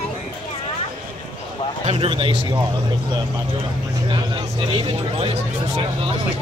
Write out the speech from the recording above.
I haven't driven the ACR, but I drove.